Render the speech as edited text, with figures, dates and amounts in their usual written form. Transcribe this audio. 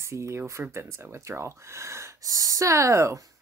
ICU for benzo withdrawal. So.